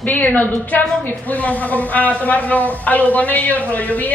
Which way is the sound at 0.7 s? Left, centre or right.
Left.